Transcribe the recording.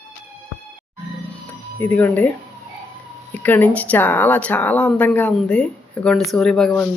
ఇదిగోండి, ఇక్కడ నుంచి చాలా చాలా అందంగా ఉంది. ఇదిగోండి సూర్యభగవానుడు.